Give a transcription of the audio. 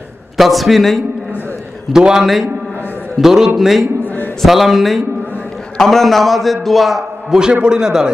তাসবিহ নেই, দোয়া নেই, দরুদ নেই, সালাম নেই। আমরা নামাজের দোয়া বসে পড়ি না দাঁড়ায়?